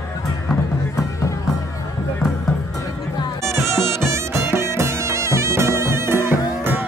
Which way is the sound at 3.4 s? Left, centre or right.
Right.